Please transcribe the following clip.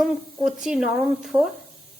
কচি নরম থোর।